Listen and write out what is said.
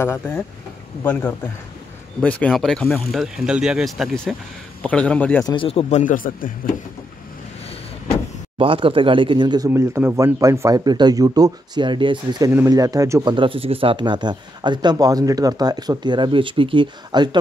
लगाते हैं, बंद करते हैं भाई। इसको यहाँ पर एक हमें हैंडल दिया गया ताकि इसे पकड़ कर हम बड़ी आसानी से इसको बंद कर सकते हैं भाई। बात करते हैं गाड़ी के इंजन के, इसमें मिल जाता है 1.5 litre U2 CRDI series का इंजन मिल जाता है जो 15 सीसी के साथ में आता है। अधिकतम पावर जनरेट करता है 113 bhp की, अधिकतम।